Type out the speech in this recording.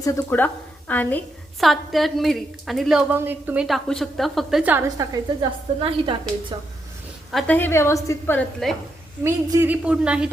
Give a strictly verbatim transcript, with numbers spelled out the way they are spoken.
तुकडा आणि सात ते आठ मिरी आणि लवंग एक तुम्ही टाकू शकता, फक्त चारच टाकायचं, जास्त नाही टाकायचं. आता हे व्यवस्थित परतलंय. मी जिरी पूड नाही.